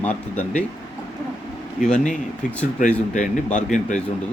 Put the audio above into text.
మారుతుందండి. ఇవన్నీ fixed price ఉంటాయండి, bargain price ఉండదు.